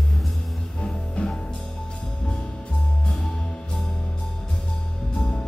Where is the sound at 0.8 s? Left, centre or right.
Left.